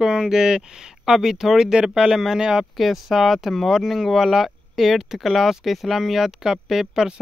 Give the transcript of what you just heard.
होंगे। अभी थोड़ी देर पहले मैंने आपके साथ मॉर्निंग वाला 8th class के इस्लामियात का पेपर।